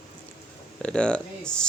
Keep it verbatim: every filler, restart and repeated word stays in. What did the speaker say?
এটা।